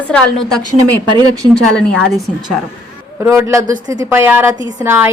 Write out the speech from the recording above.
అవసరాలను తక్షణమే పరిరక్షించాలని ఆదేశించారు. రోడ్ల దుస్థితిపై ఆరా తీసిన.